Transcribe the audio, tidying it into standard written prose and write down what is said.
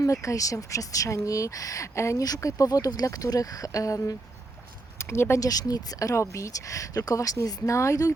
Zamykaj się w przestrzeni, nie szukaj powodów, dla których nie będziesz nic robić, tylko właśnie znajduj